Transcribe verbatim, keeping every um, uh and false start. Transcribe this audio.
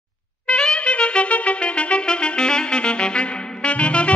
(no speech)